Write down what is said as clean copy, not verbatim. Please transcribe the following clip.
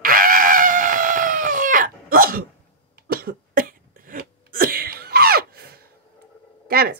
Damn it.